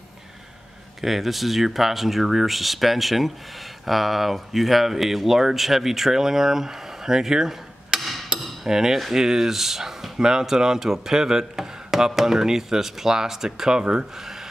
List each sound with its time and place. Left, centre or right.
1.0 s speech: centre
8.3 s cutlery: right
8.6 s speech: centre